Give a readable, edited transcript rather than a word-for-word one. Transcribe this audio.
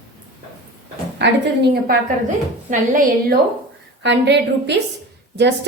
அடுத்தது நீங்கள் பார்க்குறது நல்ல yellow, 100 rupees just.